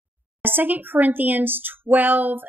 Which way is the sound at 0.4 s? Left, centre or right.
Right.